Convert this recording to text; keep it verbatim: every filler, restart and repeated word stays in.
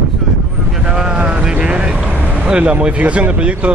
De todo lo que acaba de leer. La modificación del proyecto.